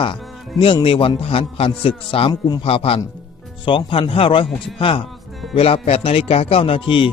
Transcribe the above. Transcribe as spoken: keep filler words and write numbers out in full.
เนื่องในวันทหารผ่านศึก สาม กุมภาพันธ์ สองพันห้าร้อยหกสิบห้า เวลา แปดนาฬิกาเก้านาที